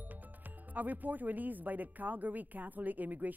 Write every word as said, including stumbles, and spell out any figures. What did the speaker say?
A report released by the Calgary Catholic Immigration